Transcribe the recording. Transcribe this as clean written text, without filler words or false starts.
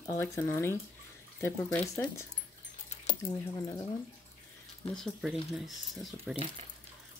Alex and Ani type of bracelet. And we have another one. This is pretty nice. This is pretty.